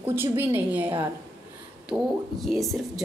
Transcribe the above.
कुछ भी नहीं है यार। तो ये सिर्फ।